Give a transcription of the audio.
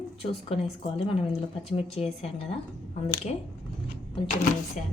చూసుకొని వేసుకోవాలి. మనం ఇందులో పచ్చిమిర్చి వేసాం కదా, అందుకే కొంచెం వేసాను.